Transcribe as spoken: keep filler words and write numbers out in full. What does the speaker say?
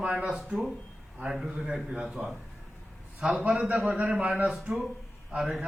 Minus two, হাইড্রোজেনের plus one. সালফারের দেখো, এখানে মাইনাস টু আর এখানে।